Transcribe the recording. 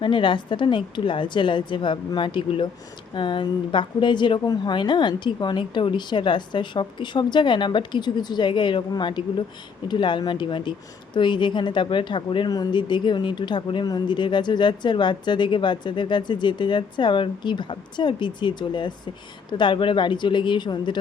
মানে রাস্তাটা না একটু লালচে লালচে ভাব মাটিগুলো, বাঁকুড়ায় যেরকম হয় না, ঠিক অনেকটা উড়িষ্যার রাস্তায় সব সব জায়গায় না, বাট কিছু কিছু জায়গায় এরকম মাটিগুলো একটু লাল মাটি মাটি। তো এই যেখানে তারপরে ঠাকুরের মন্দির দেখে উনি একটু ঠাকুরের মন্দিরের কাছেও যাচ্ছে, আর বাচ্চা দেখে বাচ্চাদের কাছে যেতে যাচ্ছে, আবার কি ভাবছে আর পিছিয়ে চলে আসছে। তো তারপরে বাড়ি চলে গিয়ে সন্ধ্যেটা।